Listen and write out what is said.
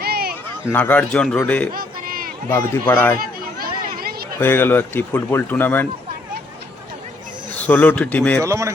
নাগার্জুন রোডে বাগদিপাড়ায় হয়ে গেল একটি ফুটবল টুর্নামেন্ট। 16টি টিমের।